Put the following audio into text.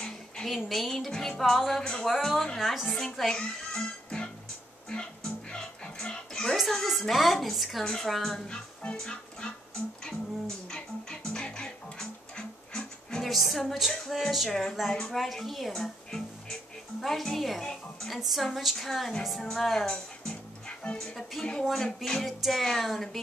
being mean to people all over the world. And I just think, like, where's all this madness come from? When there's so much pleasure, like right here, and so much kindness and love. But people want to beat it down and be